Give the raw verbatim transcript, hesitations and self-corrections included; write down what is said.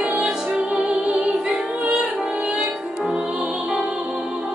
Przyjaciół wierny krąg.